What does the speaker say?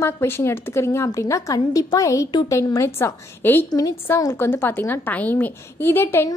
Mark question எடுத்துக்கிறீங்க அப்படின்னா கண்டிப்பாக 8 to 10 minutes தான், 8 மினிட்ஸ் தான் உங்களுக்கு வந்து பார்த்தீங்கன்னா டைமே. இதே 10